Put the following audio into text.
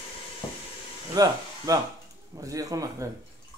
با با مرزيكم أحبابي.